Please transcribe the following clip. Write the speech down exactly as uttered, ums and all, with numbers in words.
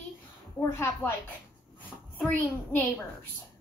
Or have like three neighbors.